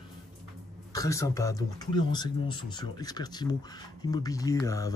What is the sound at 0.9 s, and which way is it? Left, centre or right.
Speech, centre.